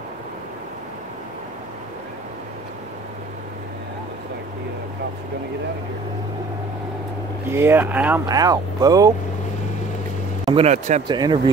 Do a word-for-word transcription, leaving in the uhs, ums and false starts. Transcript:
And looks like the uh, cops are gonna get out of here. Yeah, I'm out, bro. I'm gonna attempt to interview.